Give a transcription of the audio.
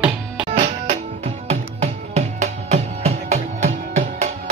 (no speech)